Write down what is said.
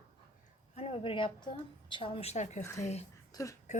Hani öbür yaptı? Çalmışlar köfteyi. Dur.